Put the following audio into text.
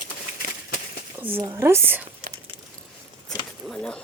Зараз. Це тут у мене.